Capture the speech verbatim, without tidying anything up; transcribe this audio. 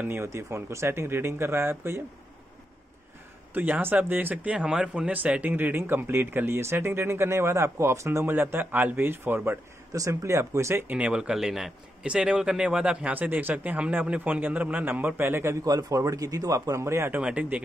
करनी होती है फ़ोन को। सेटिंग रीडिंग कर रहा है आपको ये। तो यहाँ से आप देख सकते हैं हमारे फ़ोन ने setting reading complete कर ली है। सेटिंग रीडिंग करने के बाद आपको ऑप्शन दो मिल जाता है ऑलवेज फॉरवर्ड, तो सिंपली आपको इसे इनेबल कर लेना है। इसे इनेबल करने के बाद आप यहाँ से देख सकते हैं हमने अपने फ़ोन के अंदर अपना नंबर पहले कभी कॉल फॉरवर्ड की थी तो आपको नंबर यहाँ ऑटोमेटिक देखने।